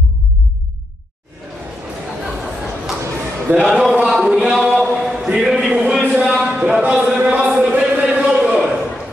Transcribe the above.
De la Nova Uniao, din Râmnicu Vâlcea, în aplauze dumneavoastră, Petre Teodor.